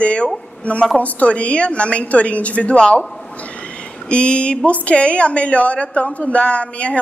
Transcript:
Deu numa consultoria, na mentoria individual, e busquei a melhora tanto da minha